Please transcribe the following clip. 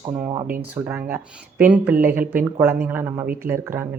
அப்படின்னு சொல்கிறாங்க. பெண் பிள்ளைகள், பெண் குழந்தைங்களாம் நம்ம வீட்டில் இருக்கிறாங்க.